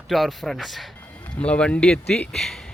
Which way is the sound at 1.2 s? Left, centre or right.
Centre.